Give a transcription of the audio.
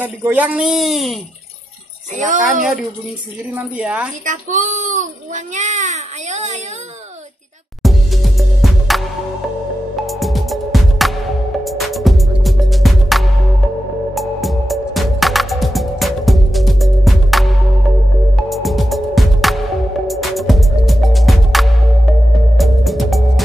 Digoyang nih. Silakan ya dihubungin sendiri nanti ya. Ditabung uangnya. Ayo, ayo.